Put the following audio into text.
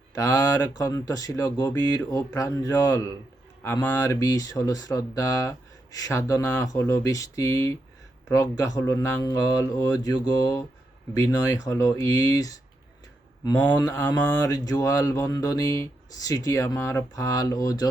তার কণ্ঠ ছিল গভীর ও প্রাঞ্জল। আমার বীজ হলো শ্রদ্ধা, সাধনা হলো বৃষ্টি, প্রজ্ঞা হলো নাঙ্গল ও যুগ, বিনয় হলো ইস। মন আমার জোয়াল বন্ধনী, স্মৃতি আমার ফাল ও।